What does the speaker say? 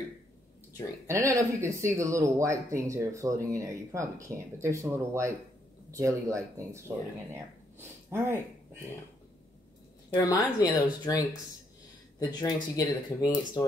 Drink. And I don't know if you can see the little white things that are floating in there. You probably can't, but there's some little white jelly-like things floating in there. All right. Yeah. It reminds me of those drinks, the drinks you get at the convenience store.